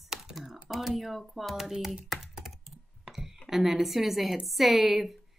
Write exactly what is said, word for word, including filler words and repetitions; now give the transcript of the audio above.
the audio quality. And then as soon as I hit save,